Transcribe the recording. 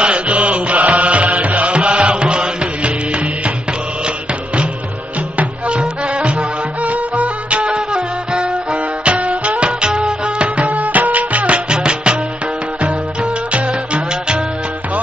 Tó padà bá wọn ní.